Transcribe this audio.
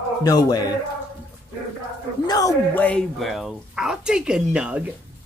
No way. No way, bro. I'll take a nug.